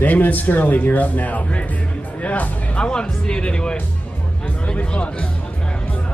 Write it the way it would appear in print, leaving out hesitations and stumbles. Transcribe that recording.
Damon and Sterling, you're up now. Yeah, I wanted to see it anyway. It'll be fun.